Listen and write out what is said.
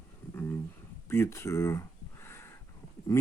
Під